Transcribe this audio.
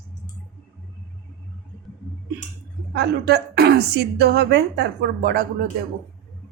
আলুটা সিদ্ধ হবে, তারপর বড়াগুলো দেব।